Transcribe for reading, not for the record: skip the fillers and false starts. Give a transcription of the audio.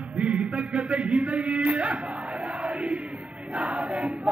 തക്കത്തെ.